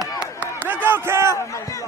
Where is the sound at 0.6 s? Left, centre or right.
Right.